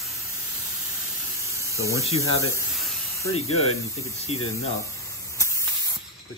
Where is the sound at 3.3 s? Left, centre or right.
Left.